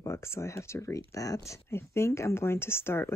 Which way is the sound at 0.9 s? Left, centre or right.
Left.